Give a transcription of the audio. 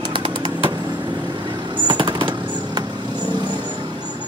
(no speech)